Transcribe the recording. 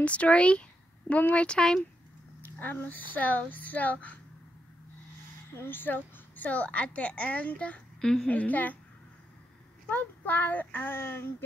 Story one more time. So at the end, it's a bye bye and.